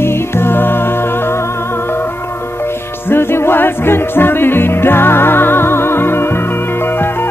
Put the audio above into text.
So the world's come tumbling down.